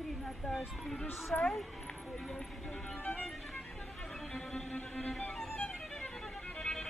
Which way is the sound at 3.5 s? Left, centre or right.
Centre.